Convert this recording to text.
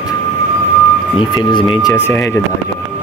Infelizmente essa é a realidade, ó.